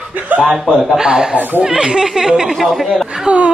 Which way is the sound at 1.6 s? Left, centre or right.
Centre.